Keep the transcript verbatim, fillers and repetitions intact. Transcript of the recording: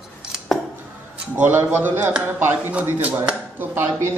গলার বদলে আপনারা পাইপিংও দিতে পারেন। তো পাইপিং।